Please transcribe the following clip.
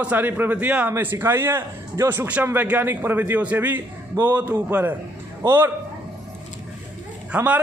सारी प्रविधियां हमें सिखाई हैं जो सूक्ष्म वैज्ञानिक प्रविधियों से भी बहुत ऊपर है। और हमारे।